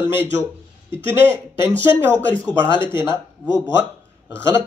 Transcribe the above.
में जो इतने टेंशन में होकर इसको बढ़ा लेते हैं ना, वो बहुत गलत।